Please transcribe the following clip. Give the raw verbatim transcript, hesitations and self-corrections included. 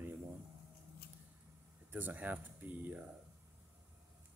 Anyone. It doesn't have to be uh,